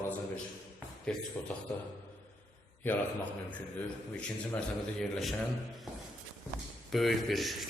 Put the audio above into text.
Balaca bir detsk otaqda yaratmaq mümkündür. Bu ikinci mərtəbədə yerləşən böyük bir.